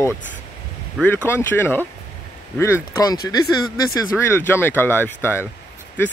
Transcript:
Real country, you know. Real country. This is real Jamaica lifestyle. This